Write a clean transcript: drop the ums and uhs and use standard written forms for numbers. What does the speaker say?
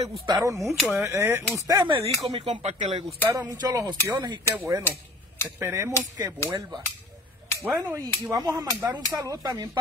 Le gustaron mucho. Usted me dijo, mi compa, que le gustaron mucho los ostiones y qué bueno. Esperemos que vuelva. Bueno, y vamos a mandar un saludo también para